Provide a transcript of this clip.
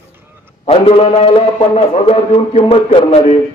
आंदोलनाला 50,000 देऊन किंमत करणारे.